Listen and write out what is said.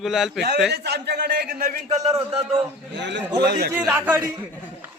गुलाल फेकतोय. यावेळेस आमच्याकडे एक नवीन कलर होता, तो होलीची राखाडी.